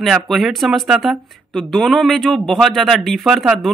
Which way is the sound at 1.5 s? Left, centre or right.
Centre.